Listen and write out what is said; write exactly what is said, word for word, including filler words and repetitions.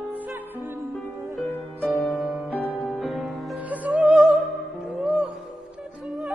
Verkündet. So duftete.